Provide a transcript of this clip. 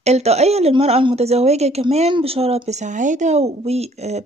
الطاقية للمرأة المتزوجة كمان بشارة بسعادة.